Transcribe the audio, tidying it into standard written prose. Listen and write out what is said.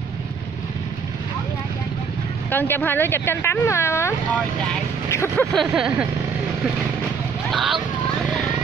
Còn chụp hình tôi chụp cho anh tắm mà. Thôi chạy.